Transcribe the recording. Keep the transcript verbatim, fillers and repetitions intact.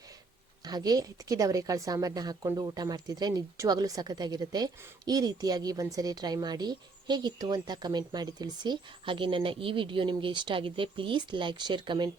ಹಾಗೆ ಹಿತ್ಕಿದ ಅವರೆಕಾಳು ಸಾಂಬಾರನ್ನ ಹಾಕ್ಕೊಂಡು ಊಟ ಮಾಡ್ತಿದ್ರೆ ನಿಜವಾಗ್ಲೂ ಸಖತ್ತಾಗಿರುತ್ತೆ. ಈ ರೀತಿಯಾಗಿ ಒಂದ್ಸರಿ ಟ್ರೈ ಮಾಡಿ ಹೇಗಿತ್ತು ಅಂತ ಕಮೆಂಟ್ ಮಾಡಿ ತಿಳಿಸಿ. ಹಾಗೆ ನನ್ನ ಈ ವಿಡಿಯೋ ನಿಮಗೆ ಇಷ್ಟ ಆಗಿದ್ದರೆ please like, share, comment.